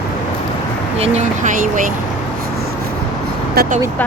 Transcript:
Yan yung highway. Tatawid pa.